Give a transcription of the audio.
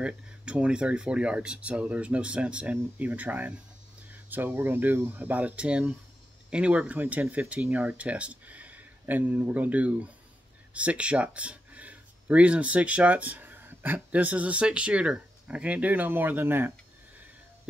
It 20, 30, 40 yards. So there's no sense in even trying. So we're going to do about a 10, anywhere between 10, 15 yard test. And we're going to do 6 shots. The reason 6 shots, this is a 6 shooter. I can't do no more than that.